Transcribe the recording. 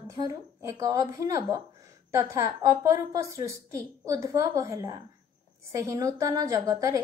ମଧ୍ୟରୁ ଏକ ଅଭିନବ ତଥା ଅପରୂପ ସୃଷ୍ଟି ଉଦ୍ଭବ ହେଲା। ସେହି ନୂତନ ଜଗତରେ।